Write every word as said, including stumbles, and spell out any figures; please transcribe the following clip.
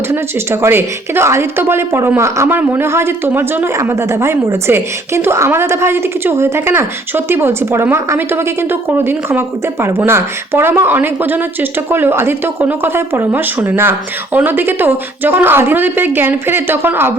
বোঝানোর চেষ্টা করে, কিন্তু আদিত্য বলে, পরমা, আমার মনে হয় যে তোমার জন্য আমার দাদা ভাই মরেছে, কিন্তু আমার দাদা ভাই যদি কিছু হয়ে থাকে না, সত্যি বলছি পরমা, আমি তোমাকে কিন্তু কোনোদিন ক্ষমা করতে পারবো না। পরমা অনেক বোঝানোর চেষ্টা করলেও আদিত্য কোনো কথাই পরমা শোনে না। অন্যদিকে তো যখন অভ্রদীপের জ্ঞান ফেরে তখন।